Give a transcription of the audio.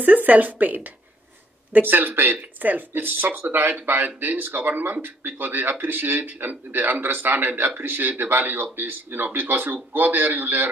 Is self-paid. Self-paid. Self-paid. It's subsidized by Danish government because they appreciate and they understand and appreciate the value of this, because you go there, you learn.